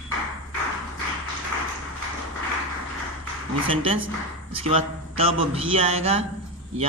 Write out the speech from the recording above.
Sentence. इसके बाद तब भी आएगा।